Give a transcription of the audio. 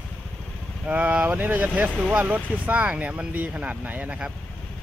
วันนี้เราจะ test ดูว่ารถที่สร้างเนี่ยมันดีขนาดไหนนะครับ